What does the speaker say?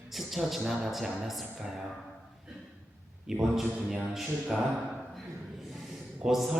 스쳐 지나가지 않았을까요? 이번 주 그냥 쉴까? 곧